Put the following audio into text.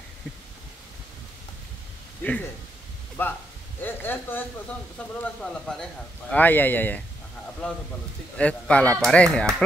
Dice, va, esto es, son bromas para la pareja. Ay, ay, ay, ay. Ajá, aplauso para los chicos. Es para la pareja.